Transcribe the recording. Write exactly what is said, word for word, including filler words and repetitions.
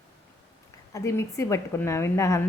అది మిక్సీ పట్టుకున్నాం ఇందాక.